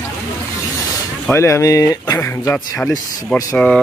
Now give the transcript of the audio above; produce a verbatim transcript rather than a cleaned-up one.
अहिले हामी जहाँ छ्यालिस वर्ष।